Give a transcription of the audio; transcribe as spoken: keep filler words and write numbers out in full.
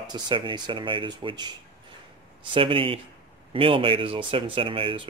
To seventy centimeters, which seventy millimeters or seven centimeters.